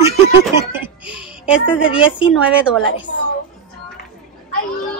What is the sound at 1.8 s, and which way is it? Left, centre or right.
Speech, centre.